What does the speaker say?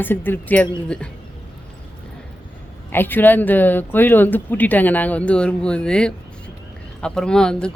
மனசுக்கு திருப்தியாக இருந்தது. ஆக்சுவலாக இந்த கோயிலை வந்து பூட்டிட்டாங்க நாங்கள் வந்து வரும்போது. அப்புறமா வந்து.